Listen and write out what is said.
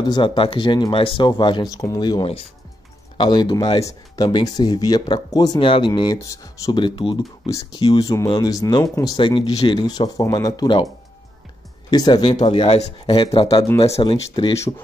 Dos ataques de animais selvagens como leões. Além do mais, também servia para cozinhar alimentos, sobretudo os que os humanos não conseguem digerir em sua forma natural. Esse evento, aliás, é retratado no excelente trecho.